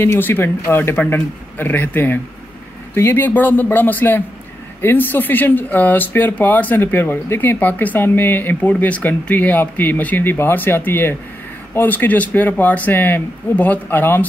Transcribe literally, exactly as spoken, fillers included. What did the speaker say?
यानी उसी पर डिपेंडेंट रहते हैं। तो ये भी एक बड़ा बड़ा मसला है। Insufficient spare parts and repair work। देखें, पाकिस्तान में import based country है, आपकी मशीनरी बाहर से आती है और उसके जो स्पेयर पार्ट्स हैं, वो बहुत आराम।